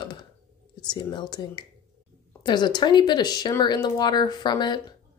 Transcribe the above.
You can see it melting. There's a tiny bit of shimmer in the water from it.